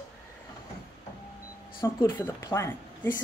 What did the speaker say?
It's not good for the planet. This